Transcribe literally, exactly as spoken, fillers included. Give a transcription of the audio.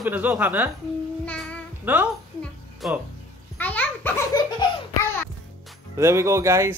As well, Hannah. Nah. No? No. Oh. I am. I am. There we go, guys.